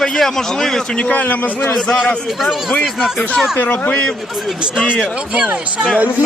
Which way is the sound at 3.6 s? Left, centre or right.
Left.